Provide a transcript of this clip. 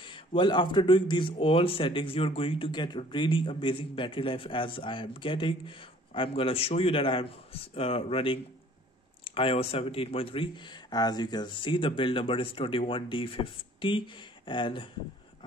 Well, after doing these all settings, you're going to get really amazing battery life as I am getting. I'm gonna show you that I am running iOS 17.3. As you can see, the build number is 21D50, and